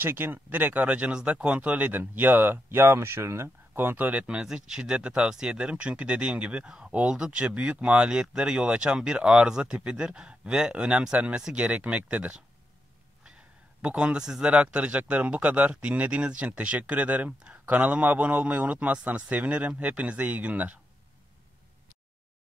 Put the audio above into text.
Çekin, direkt aracınızda kontrol edin. Yağı, yağ müşürünü kontrol etmenizi şiddetle tavsiye ederim. Çünkü dediğim gibi oldukça büyük maliyetlere yol açan bir arıza tipidir ve önemsenmesi gerekmektedir. Bu konuda sizlere aktaracaklarım bu kadar. Dinlediğiniz için teşekkür ederim. Kanalıma abone olmayı unutmazsanız sevinirim. Hepinize iyi günler.